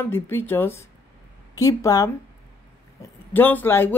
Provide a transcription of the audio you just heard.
The pictures, keep am just like.